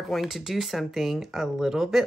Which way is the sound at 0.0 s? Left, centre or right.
Centre.